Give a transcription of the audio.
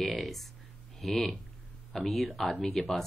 Yes, हैं। अमीर आदमी के पास।